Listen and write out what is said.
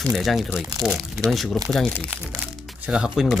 내장이 들어있고 이런 식으로 포장이 되어 있습니다. 제가 갖고 있는 거.